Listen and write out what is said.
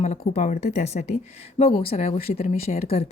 मला खूप आवडतं, त्यासाठी बघू सगळ्या गोष्टी तर मी शेअर करते.